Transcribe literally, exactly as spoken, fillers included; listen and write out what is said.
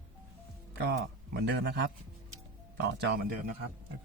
ก็เหมือนเดิมนะครับ ต่อจอเหมือนเดิมนะครับ